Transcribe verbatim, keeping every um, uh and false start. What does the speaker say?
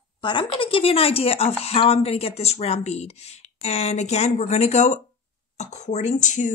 But I'm gonna give you an idea of how I'm gonna get this round bead. And again, we're gonna go according to